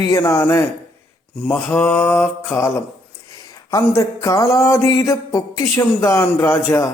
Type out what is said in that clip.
சூரியனான மகா காலம். அந்த காலாதீத பொக்கிஷம்தான் ராஜா.